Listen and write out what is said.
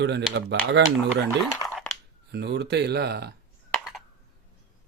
చూడండి, ఇలా బాగా నూరండి. నూరితే ఇలా.